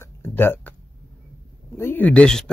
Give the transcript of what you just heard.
Duck. You disrespect.